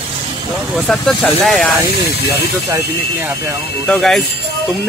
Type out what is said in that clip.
तो वो सब तो चल रहा है यार। नहीं अभी तो चाय पीने के लिए यहाँ पे आया हूँ। तो गाइस तुमने।